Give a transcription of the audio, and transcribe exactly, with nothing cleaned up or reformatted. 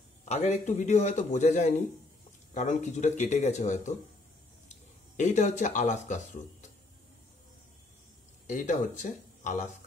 আগের একটু ভিডিও হয়তো বোঝা যায়নি, কারণ কিছুটা কেটে গেছে হয়তো। এইটা হচ্ছে আলাস্কা স্রোত, এইটা হচ্ছে আলাস্কা।